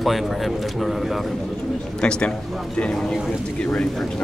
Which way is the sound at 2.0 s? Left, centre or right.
Centre.